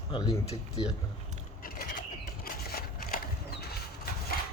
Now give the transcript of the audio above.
A link tek tek.